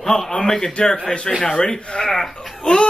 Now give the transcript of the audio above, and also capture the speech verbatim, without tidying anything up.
Oh, I'm making Derek face right now. Ready?